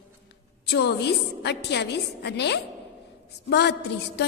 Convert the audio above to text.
24, 28 અને 32. તો